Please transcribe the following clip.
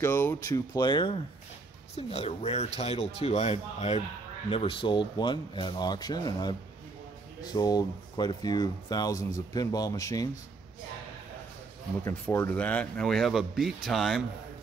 Go 2-player. It's another rare title too. I've never sold one at auction, and I've sold quite a few thousands of pinball machines. I'm looking forward to that. Now we have a Beat Time.